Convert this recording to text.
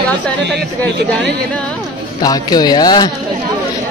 तां केह् होया?